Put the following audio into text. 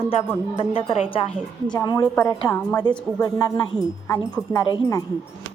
दाबून बंद करायचा आहे, ज्यामुळे पराठा मध्येच उघडणार नाही आणि फुटणारही नाही.